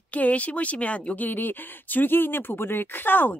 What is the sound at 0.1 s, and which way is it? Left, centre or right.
Speech, left.